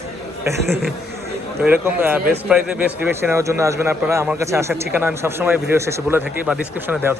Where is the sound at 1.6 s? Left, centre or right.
Centre.